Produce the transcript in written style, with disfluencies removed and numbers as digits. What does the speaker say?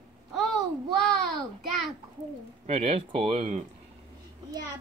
Oh, wow, that's cool. It is cool, isn't it? Yeah.